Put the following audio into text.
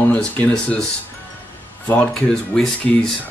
Guinnesses, vodkas, whiskies.